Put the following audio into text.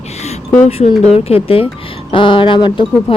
খুব সুন্দর খেতে, আর আমার তো খুব।